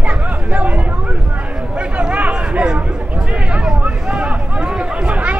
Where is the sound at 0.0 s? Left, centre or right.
Right.